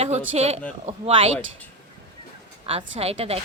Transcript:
হচ্ছে হোয়াইট। আচ্ছা, এটা।